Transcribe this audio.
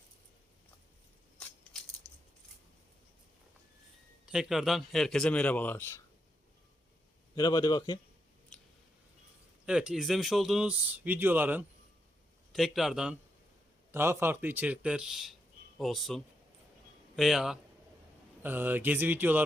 Tekrardan herkese merhabalar. Merhaba de bakayım. Evet, izlemiş olduğunuz videoların tekrardan daha farklı içerikler olsun veya gezi videoları.